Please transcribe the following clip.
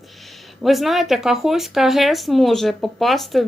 Ви знаєте, Каховська ГЕС може попасти в